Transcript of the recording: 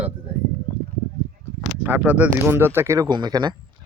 আপনাদের জীবনযাত্রা কিরকম এখানে?